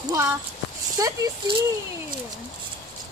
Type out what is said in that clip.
Wow, c'est ici.